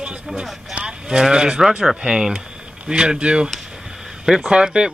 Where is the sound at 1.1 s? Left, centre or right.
Centre.